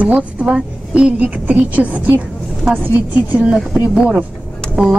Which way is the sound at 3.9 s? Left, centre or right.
Centre.